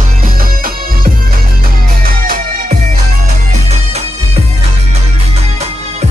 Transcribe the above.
(no speech)